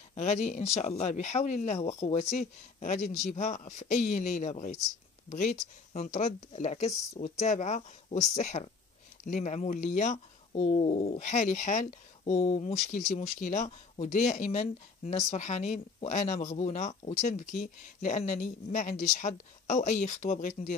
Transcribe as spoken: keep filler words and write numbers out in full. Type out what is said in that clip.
غادي ان شاء الله بحول الله وقوته غادي نجيبها في اي ليلة بغيت. بغيت نطرد العكس والتابعه والسحر اللي معمول ليا، وحالي حال ومشكلتي مشكلة، ودائما الناس فرحانين وأنا مغبونه وتنبكي لأنني ما عنديش حظ أو اي خطوة بغيت ندير.